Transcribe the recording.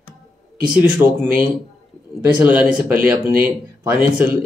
किसी भी स्टॉक में पैसा लगाने से पहले अपने फाइनेंशियल।